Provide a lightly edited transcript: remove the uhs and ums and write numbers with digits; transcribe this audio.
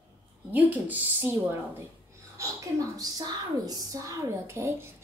You can see what I'll do. Okay, Mom, sorry, sorry, okay?